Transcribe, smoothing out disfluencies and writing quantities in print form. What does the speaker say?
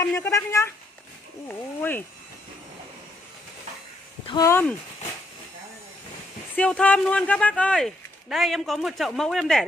Nha các bác nhá. Ui, thơm, siêu thơm luôn các bác ơi. Đây em có một chậu mẫu em để.